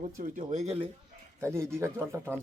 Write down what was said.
হচ্ছে ওইটা হয়ে গেলে তাহলে এইদিকে জলটা টান।